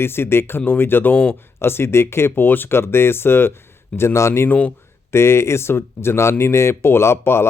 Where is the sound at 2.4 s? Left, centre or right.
Left.